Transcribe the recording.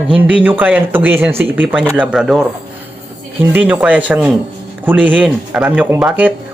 Hindi nyo kayang tugisin si Epifanio Labrador. Hindi nyo kaya siyang hulihin. Alam nyo kung bakit?